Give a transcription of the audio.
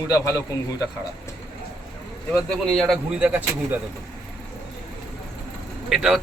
ঘুড়িটা ভালো, কোন ঘুড়িটা খারাপ। এবার দেখুন এই একটা ঘুড়ি দেখাচ্ছি, ঘুড়িটা দেখুন, এটা।